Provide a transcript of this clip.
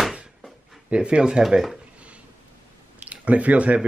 It feels heavy. And it feels heavy.